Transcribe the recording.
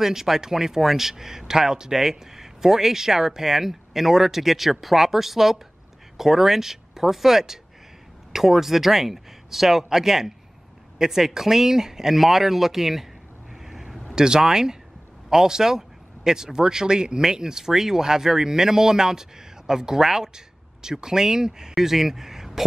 Inch by 24 inch tile today for a shower pan in order to get your proper slope, 1/4 inch per foot, towards the drain. So again, it's a clean and modern looking design. Also, it's virtually maintenance free. You will have very minimal amount of grout to clean using.